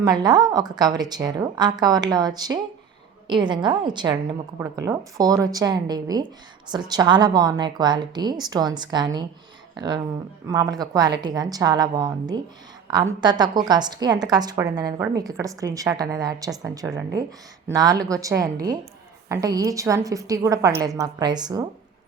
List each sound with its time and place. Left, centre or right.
0.0 s a woman's voice: centre